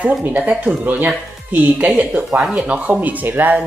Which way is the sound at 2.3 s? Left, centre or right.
Centre.